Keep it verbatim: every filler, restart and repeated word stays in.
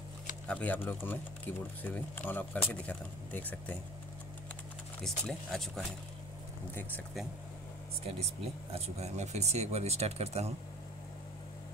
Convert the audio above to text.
अभी आप लोगों को मैं कीबोर्ड से भी ऑन ऑफ करके दिखाता हूँ। देख सकते हैं डिस्प्ले आ चुका है, देख सकते हैं इसका डिस्प्ले आ चुका है। मैं फिर से एक बार रिस्टार्ट करता हूँ।